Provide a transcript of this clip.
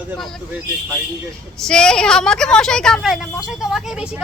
সে আমাকে মশাই কামড়ায় না, মশাই তোমাকেই বেশি।